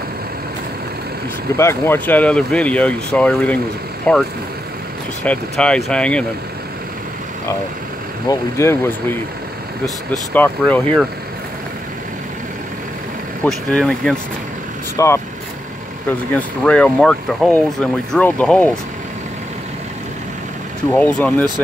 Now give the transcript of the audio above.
If you go back and watch that other video, you saw everything was apart and just had the ties hanging. And what we did was we this stock rail here, pushed it in against the stop, goes against the rail, marked the holes, and we drilled the holes. Two holes on this